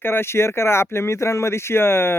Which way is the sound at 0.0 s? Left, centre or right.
Left.